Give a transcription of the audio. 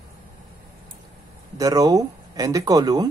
The row and the column.